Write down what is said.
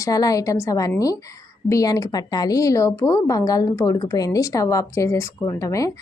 Masala items అవన్నీ బియ్యానికి పట్టాలి. ఈలోపు బంగాళదుంప ఉడికిపోయింది. Stove off చేసేసుకుంటామే.